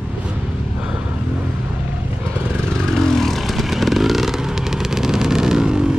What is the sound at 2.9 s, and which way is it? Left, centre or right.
Vehicle, centre.